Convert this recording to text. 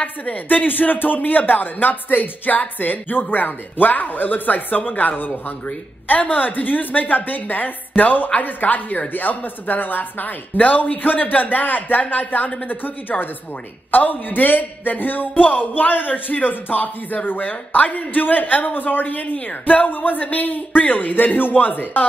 Accident. Then you should have told me about it, not Stage Jackson. You're grounded. Wow, it looks like someone got a little hungry. Emma, did you just make that big mess? No, I just got here. The elf must have done it last night. No, he couldn't have done that. Dad and I found him in the cookie jar this morning. Oh, you did? Then who? Whoa, why are there Cheetos and Takis everywhere? I didn't do it. Emma was already in here. No, it wasn't me. Really? Then who was it?